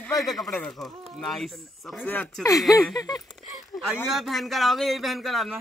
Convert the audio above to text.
भाई के कपड़े देखो, नाइस, सबसे अच्छे तो ये हैं। अगली बार पहन कर आओगे, यही पहन कर आना।